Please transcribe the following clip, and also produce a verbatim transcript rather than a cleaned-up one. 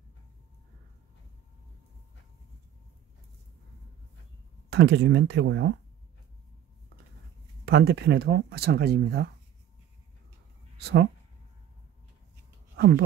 당겨주면 되고요. 반대편에도 마찬가지입니다. 그래서 한번.